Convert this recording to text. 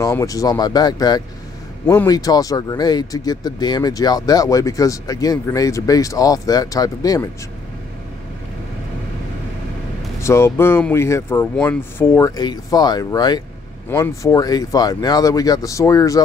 On, which is on my backpack, when we toss our grenade to get the damage out that way, because again, grenades are based off that type of damage. So boom, we hit for 1485, right? 1485. Now that we got the Sawyers up,